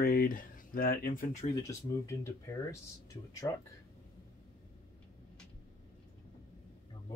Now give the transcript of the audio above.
Upgrade that infantry that just moved into Paris to a truck. Our